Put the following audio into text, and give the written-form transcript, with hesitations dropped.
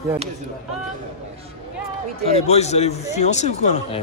Ah, les boys, vous allez vous fiancer ou quoi là?